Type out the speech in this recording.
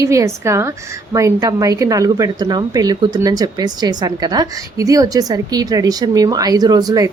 ప్రీవియస్గా మా ఇంటి అమ్మాయికి నలుగు పెడుతున్నాం, పెళ్లి కూతురుని చెప్పేసి చేశాను కదా. ఇది వచ్చేసరికి ఈ ట్రెడిషన్ మేము 5 రోజులు.